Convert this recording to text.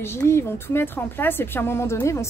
Ils vont tout mettre en place et puis à un moment donné, ils vont